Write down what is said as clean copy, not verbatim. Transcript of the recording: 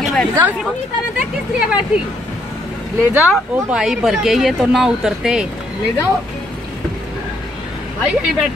बैठ जाओ इसको। देख किस लिए बैठी। ले जाओ। ओ भाई भर गए ये तो ना उतरते। ले जाओ भाई, यहीं बैठ।